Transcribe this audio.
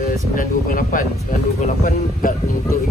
92.8. 92.8 untuk.